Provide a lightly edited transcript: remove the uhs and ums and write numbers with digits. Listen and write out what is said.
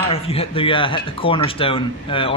If you hit the corners down on.